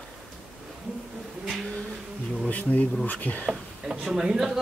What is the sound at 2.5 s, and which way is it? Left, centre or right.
Speech, left.